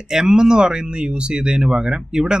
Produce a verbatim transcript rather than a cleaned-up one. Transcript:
M എന്ന് പറയുന്നത് use ചെയ്തതിന് പകരം ഇവിടെ.